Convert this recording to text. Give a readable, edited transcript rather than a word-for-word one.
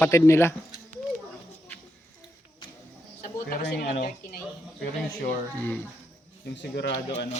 Kapatid nila. Pero Sa bota kasi mga yung ano, 39. Pero yung sure, yung sigurado ano,